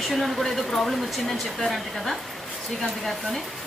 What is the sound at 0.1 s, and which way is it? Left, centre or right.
Speech, centre.